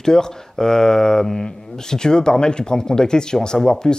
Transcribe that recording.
Si tu veux, par mail, tu pourras me contacter si tu veux en savoir plus.